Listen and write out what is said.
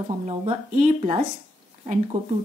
Formula होगा a plus, n को 2।